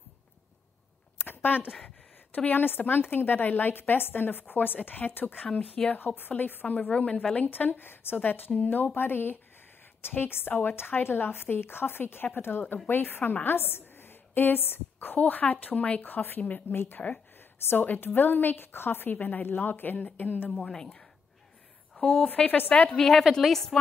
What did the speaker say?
But to be honest, the one thing that I like best, and of course it had to come here, hopefully from a room in Wellington, so that nobody takes our title of the coffee capital away from us, is Koha to my coffee maker. So it will make coffee when I log in in the morning. Who favors that? We have at least one.